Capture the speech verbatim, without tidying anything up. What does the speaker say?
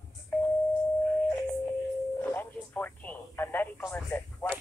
Engine fourteen, a medical assist one.